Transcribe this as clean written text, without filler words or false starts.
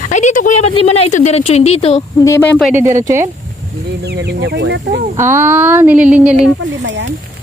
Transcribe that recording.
Ay, dito kuya, ba't di mo na ito diretsuin dito? Hindi ba yan pwede diretsuin? Hindi, linya-linya po. Na to. Ah, nililinya-linya. Lima yan?